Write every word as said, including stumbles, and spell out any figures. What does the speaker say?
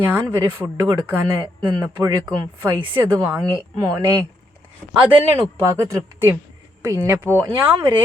ഞാൻ വരെ ഫുഡ് കൊടുക്കാൻ നിന്നപ്പോഴേക്കും ഫൈസി അത് വാങ്ങി. മോനെ, അതന്നെയാണ് ഉപ്പാക്ക് തൃപ്തിയും. പിന്നെപ്പോ ഞാൻ വരെ.